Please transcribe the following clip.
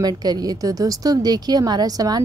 करिए। तो दोस्तों देखिए हमारा सामान।